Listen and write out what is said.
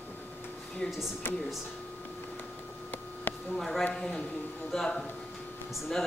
Fear disappears. I feel my right hand being pulled up as another.